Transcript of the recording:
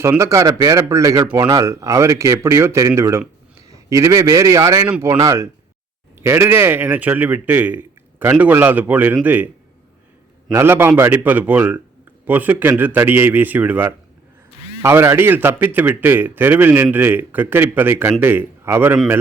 சொந்தக்கார பேரப்பிள்ளைகள் போனால் அவருக்கு எப்படியோ தெரிந்துவிடும். இதுவே வேறு யாரேனும் போனால் எடுடே என சொல்லிவிட்டு கண்டுகொள்ளாது போல் இருந்து நல்ல பாம்பு அடிப்பது போல் பொசுக்கென்று தடியை வீசிவிடுவார். அவர் அடியில் தப்பித்துவிட்டு தெருவில் நின்று கெக்கரிப்பதைக் கண்டு அவரும்.